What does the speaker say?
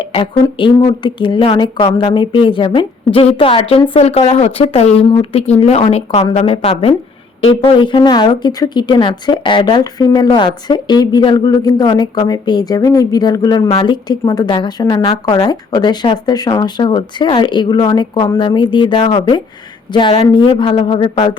এখন এই মুহূর্তে কিনলে অনেক কম দামে পেয়ে যাবেন। যেহেতু আর্জেন্ট সেল করা হচ্ছে, তাই এই মুহূর্তে কিনলে অনেক কম দামে পাবেন। এরপর এখানে আরো কিছু কিটেন আছে, অ্যাডাল্ট ফিমেলও আছে। এই বিড়ালগুলো কিন্তু অনেক কমে পেয়ে যাবেন। এই বিড়ালগুলোর মালিক ঠিকমতো দেখাশোনা না করায় ওদের স্বাস্থ্যের সমস্যা হচ্ছে, আর এগুলো অনেক কম দামেই দিয়ে দেওয়া হবে। যারা নিয়ে ভালোভাবে পালতে